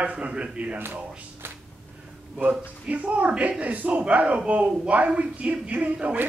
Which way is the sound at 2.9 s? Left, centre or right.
Right.